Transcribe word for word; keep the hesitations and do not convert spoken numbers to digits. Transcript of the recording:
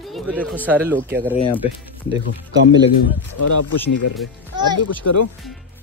देखो सारे लोग क्या कर रहे हैं यहाँ पे, देखो काम में लगे हुए और आप कुछ नहीं कर रहे। आप भी कुछ करो।